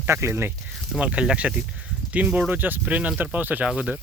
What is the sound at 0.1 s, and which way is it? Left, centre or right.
Speech, right.